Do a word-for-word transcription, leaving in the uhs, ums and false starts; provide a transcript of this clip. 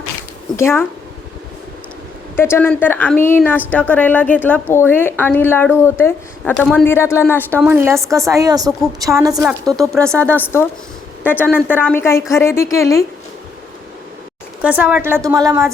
घ्या. त्याच्यानंतर आम्ही नाश्ता करायला घेतला, पोहे आणि लाडू होते. आता मंदिरातला नाश्ता म्हणल्यास कसाही असो, खूप छानच लागतो, तो प्रसाद असतो. त्याच्यानंतर आम्ही काही खरेदी केली. कसा वाटला तुम्हाला माझा?